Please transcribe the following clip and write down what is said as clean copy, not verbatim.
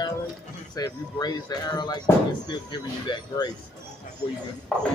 Arrow. Say if you graze the arrow like that, it's still giving you that grace where you can.